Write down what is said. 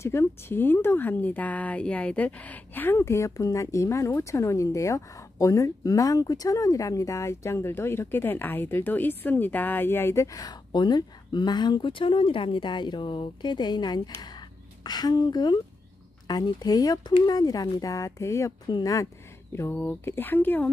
지금 진동합니다. 이 아이들 향대엽풍란 25,000원인데요. 오늘 19,000원이랍니다. 입장들도 이렇게 된 아이들도 있습니다. 이 아이들 오늘 19,000원이랍니다. 이렇게 된 황금 아니 대엽풍란이랍니다. 대엽풍란 이렇게 향기.